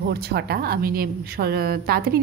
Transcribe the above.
ভোর 6টা। আমি তাড়াতাড়ি।